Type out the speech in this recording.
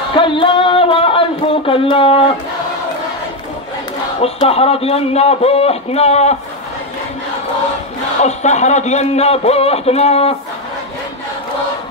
كلا وألف كلا، والصحراء ديالنا بوحدنا، الصحراء ديالنا بوحدنا.